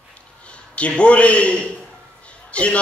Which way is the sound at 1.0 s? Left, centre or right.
Centre.